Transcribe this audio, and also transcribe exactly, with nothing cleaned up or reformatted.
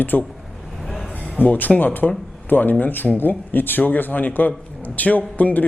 이쪽 뭐 충마톨 또 아니면 중구 이 지역에서 하니까 지역 분들이.